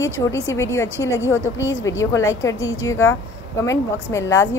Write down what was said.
ये छोटी सी वीडियो अच्छी लगी हो तो प्लीज़ वीडियो को लाइक कर दीजिएगा, कमेंट बॉक्स में लाजमी।